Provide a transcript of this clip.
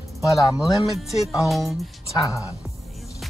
But I'm limited on time.